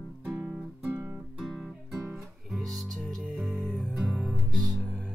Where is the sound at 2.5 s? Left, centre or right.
Centre.